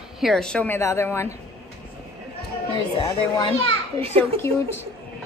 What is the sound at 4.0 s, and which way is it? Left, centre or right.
Speech, right.